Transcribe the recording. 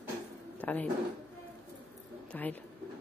تعالى هنا، تعالى.